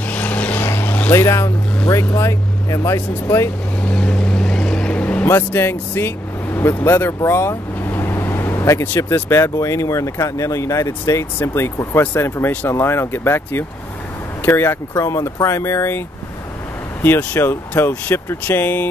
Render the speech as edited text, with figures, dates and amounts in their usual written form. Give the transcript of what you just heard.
Lay down brake light and license plate. Mustang seat with leather bra. I can ship this bad boy anywhere in the continental United States. Simply request that information online. I'll get back to you. Kuryakyn chrome on the primary. Heel toe shifter chain.